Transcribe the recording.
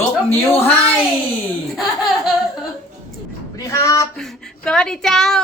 ยกนิ้วให้ สวัสดีครับ สวัสดีเจ้า